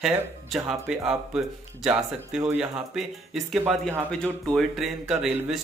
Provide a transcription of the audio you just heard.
है जहाँ पे आप जा सकते हो यहाँ पे। इसके बाद यहाँ पे जो टॉय ट्रेन का रेलवे